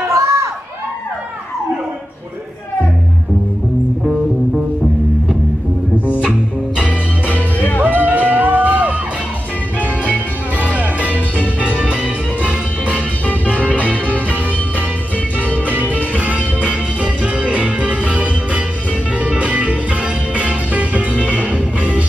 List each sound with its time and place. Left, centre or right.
0.1 s crowd: right
7.5 s music: left
7.8 s music: right
10.0 s music: right
12.8 s music: left
15.4 s music: left
16.6 s music: right